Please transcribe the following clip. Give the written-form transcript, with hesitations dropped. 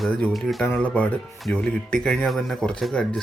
അതായത് ജോലി കിട്ടാനുള്ള പാട്. ജോലി കിട്ടിക്കഴിഞ്ഞാൽ തന്നെ കുറച്ചൊക്കെ അഡ്ജസ്റ്റ്.